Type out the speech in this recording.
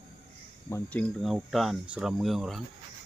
Mancing tengah hutan, seram orang.